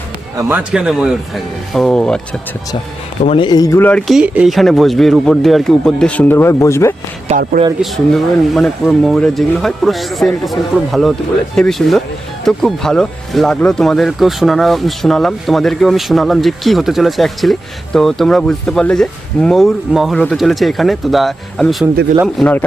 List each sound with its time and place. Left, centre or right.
0.3 s speech: centre
3.2 s speech: left
7.3 s speech: right
7.8 s speech: centre